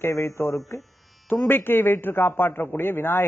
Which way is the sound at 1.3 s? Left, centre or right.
Left.